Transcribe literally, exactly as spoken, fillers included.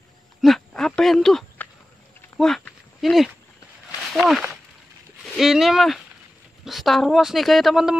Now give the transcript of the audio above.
Nah, apa yang tuh? Wah, ini. Wah, ini mah Star Wars nih kayak teman-teman.